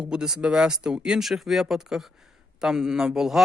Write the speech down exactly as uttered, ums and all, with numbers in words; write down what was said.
Буде себе вести у інших випадках, там на болгарці.